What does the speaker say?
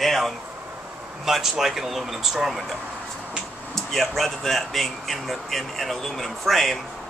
Down, much like an aluminum storm window. Yet rather than that being in an aluminum frame,